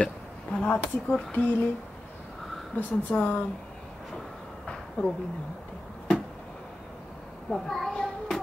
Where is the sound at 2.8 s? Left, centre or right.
Left.